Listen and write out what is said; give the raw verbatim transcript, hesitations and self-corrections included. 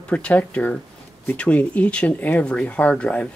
Protector between each and every hard drive.